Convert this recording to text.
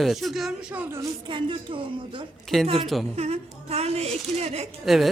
Evet. Şu görmüş olduğunuz kendir tohumudur. Kendir tohumu. Tarlaya ekilerek. Evet.